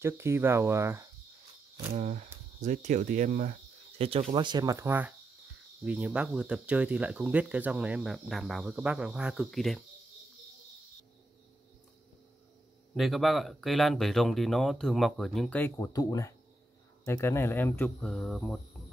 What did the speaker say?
Trước khi vào giới thiệu thì em sẽ cho các bác xem mặt hoa. Vì nhiều bác vừa tập chơi thì lại không biết cái dòng này, em đảm bảo với các bác là hoa cực kỳ đẹp. Đây các bác ạ, cây lan vảy rồng thì nó thường mọc ở những cây cổ thụ này. Đây, cái này là em chụp ở một